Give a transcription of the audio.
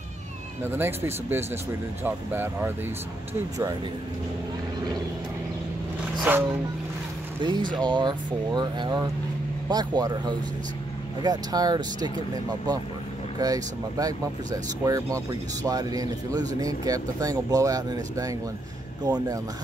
Now the next piece of business we need to talk about are these tubes right here. So these are for our blackwater hoses. I got tired of sticking it in my bumper, okay? So my back bumper's that square bumper, you slide it in. If you lose an end cap, the thing will blow out and it's dangling going down the